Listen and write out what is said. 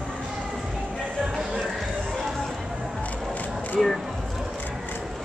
Here.